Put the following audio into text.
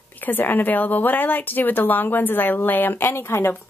because they're unavailable. What I like to do with the long ones is I lay them, any kind of